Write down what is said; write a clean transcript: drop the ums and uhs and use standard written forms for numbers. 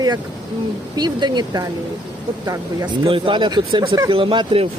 Як південь Італії. От так би я сказала. Ну, Італія тут 70 кілометрів.